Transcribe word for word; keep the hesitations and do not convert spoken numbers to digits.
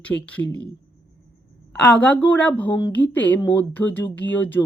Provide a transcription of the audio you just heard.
খিলি। আগাগোড়া ভঙ্গিতে মধ্যযুগীয়।